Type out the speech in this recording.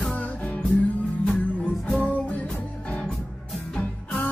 I knew you was going.